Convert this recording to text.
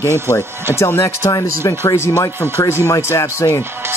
Gameplay. Until next time, this has been Crazy Mike from Crazy Mike's App saying